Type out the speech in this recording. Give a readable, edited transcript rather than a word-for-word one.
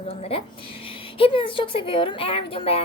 onları. Hepinizi çok seviyorum. Eğer videomu beğendiyseniz